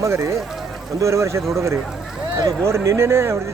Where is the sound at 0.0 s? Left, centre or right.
Right.